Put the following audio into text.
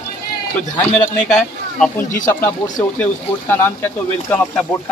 तो ध्यान में रखने का है, अपन जिस अपना बोट से उतरे उस बोट का नाम क्या है, तो welcome अपना बोट का।